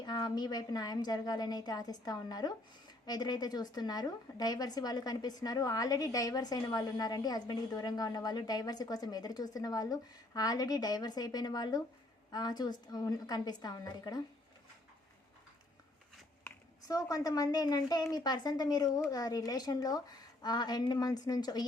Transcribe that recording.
మీ వైపు న్యాయం జరగాలని అయితే ఆశిస్తూ ఉన్నారు, ఎదురైతే చూస్తున్నారు. డైవర్సీ వాళ్ళు కనిపిస్తున్నారు. ఆల్రెడీ డైవర్స్ అయిన వాళ్ళు ఉన్నారండి, హస్బెండ్కి దూరంగా ఉన్న వాళ్ళు, డైవర్సీ కోసం ఎదురు చూస్తున్న వాళ్ళు, ఆల్రెడీ డైవర్స్ అయిపోయిన వాళ్ళు కనిపిస్తూ ఉన్నారు ఇక్కడ. సో కొంతమంది ఏంటంటే మీ పర్సన్తో మీరు రిలేషన్లో ఎన్ని మంత్స్ నుంచో.